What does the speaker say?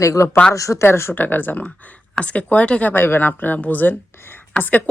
এগুলো 1200-1300 টাকার জামা। আজকে কয় টাকা পাইবেন আপনারা বোঝেন? আজকে।